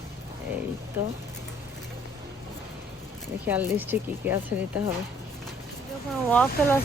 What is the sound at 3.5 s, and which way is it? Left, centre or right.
Speech, centre.